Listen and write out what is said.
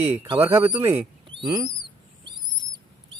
খাবার খাবে তুমি? হুম।